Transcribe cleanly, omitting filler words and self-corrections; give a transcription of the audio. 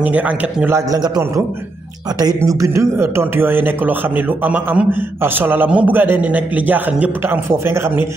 Ñi ngi enquête, ñu laaj la nga tontu, te it ñu bind tontu yooyu nekk loo xam ne lu ama am solo la. Moom Bougane ni nekk li jaaxal ñëpp te am foofee nga xam ni.